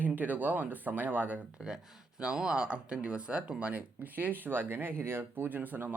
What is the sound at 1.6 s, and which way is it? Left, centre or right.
Speech, centre.